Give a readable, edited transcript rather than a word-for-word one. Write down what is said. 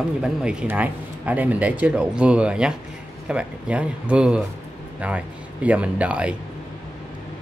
Như bánh mì khi nãy. Ở đây mình để chế độ vừa nhé, các bạn nhớ nha, vừa. Rồi bây giờ mình đợi.